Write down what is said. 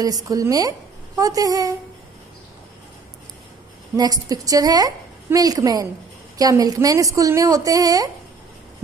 School में होते हैं। नेक्स्ट पिक्चर है मिल्कमैन। क्या मिल्कमैन स्कूल में होते हैं?